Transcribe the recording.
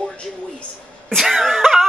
Origin Weezy.